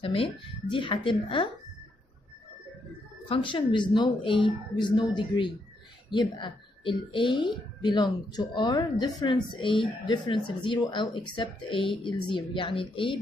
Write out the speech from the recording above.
تمام؟ دي هتبقى function with no a، with no degree. يبقى ال A belong to R difference A difference 0 أو except A ال 0، يعني ال A.